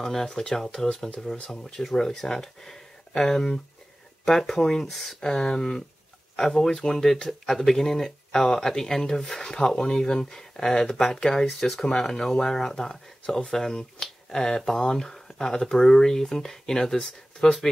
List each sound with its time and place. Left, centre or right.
0.0 s speech: centre
5.2 s speech: centre